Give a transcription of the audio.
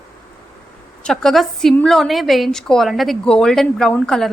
చక్కగా సిమ్లోనే వేయించుకోవాలండి. అది golden brown colour.